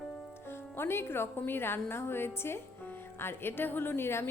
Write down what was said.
অনেক রকমই রান্না হয়েছে। আর এটা হলো নিরামিষ।